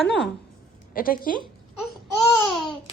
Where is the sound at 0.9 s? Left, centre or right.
Left.